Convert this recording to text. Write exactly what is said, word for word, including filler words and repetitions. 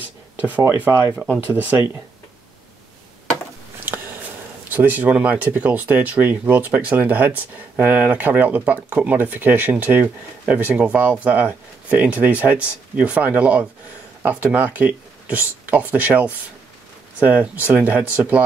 To forty-five onto the seat. So this is one of my typical stage three road spec cylinder heads, and I carry out the back cut modification to every single valve that I fit into these heads. You'll find a lot of aftermarket, just off the shelf uh, cylinder head supply.